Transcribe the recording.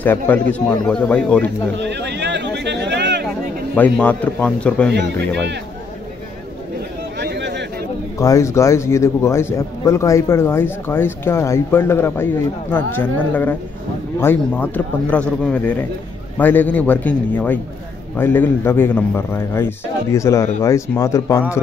Apple की smart watch है भाई, ओरिजिनल भाई, मात्र 500 रुपये में मिल रही है भाई। गाइस ये देखो गाइस, एप्पल का iPad guys, guys क्या आईपैड लग रहा है भाई, इतना जेन्युइन लग रहा है भाई, मात्र 1500 रुपये में दे रहे हैं भाई। लेकिन ये वर्किंग नहीं है भाई, लेकिन लग एक नंबर रहा है guys. DSLR guys मात्र 500।